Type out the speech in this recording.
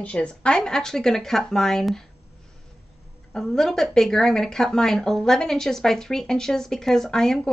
Inches. I'm actually going to cut mine a little bit bigger. I'm going to cut mine 11 inches by 3 inches because I am